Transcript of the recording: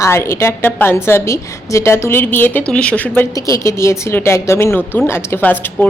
আর এটা একটা পাঞ্জাবি, যেটা তুলির বিয়েতে তুলির শ্বশুরবাড়ি থেকে এঁকে দিয়েছিল। এটা একদমই নতুন, আজকে ফার্স্ট।